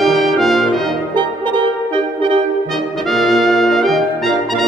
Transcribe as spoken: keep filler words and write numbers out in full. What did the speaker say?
(no speech)